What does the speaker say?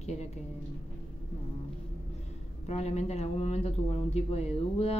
Quiere que... No. Probablemente en algún momento tuvo algún tipo de duda.